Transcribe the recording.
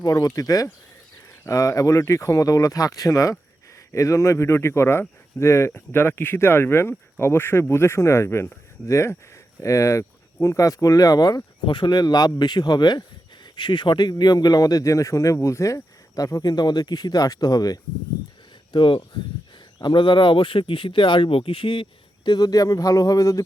পরবর্তীতে অ্যাবিলিটি ক্ষমতাগুলো থাকছে না। এজন্যই ভিডিওটি করা যে যারা কৃষিতে আসবেন অবশ্যই বুঝে শুনে আসবেন যে কোন কাজ করলে আমার ফসলের লাভ বেশি হবে, সেই সঠিক নিয়মগুলো আমাদের জেনে শুনে বুঝে তারপর কিন্তু আমাদের কৃষিতে আসতে হবে। তো আমরা যারা অবশ্যই কৃষিতে আসব, কৃষিতে যদি আমি ভালোভাবে যদি